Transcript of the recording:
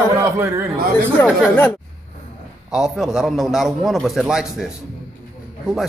Went off later anyway. We don't care nothing. All fellas, I don't know not a one of us that likes this. Who likes?